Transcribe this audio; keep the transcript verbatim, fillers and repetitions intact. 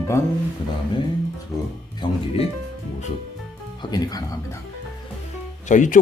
반, 그 다음에 그 변기 모습 확인이 가능합니다. 자, 이쪽.